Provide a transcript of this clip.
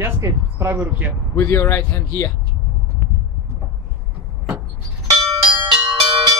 Связкой в правой руке. With your right hand here.